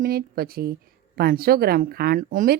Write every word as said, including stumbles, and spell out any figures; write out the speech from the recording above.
Minute પછી પાંચસો ગ્રામ ખાંડ ઉમેરી.